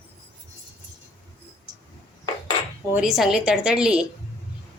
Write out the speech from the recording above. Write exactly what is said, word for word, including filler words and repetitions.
मोहरी चांगली तडतडली.